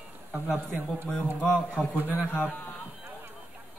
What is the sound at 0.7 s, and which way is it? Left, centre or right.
Speech, right.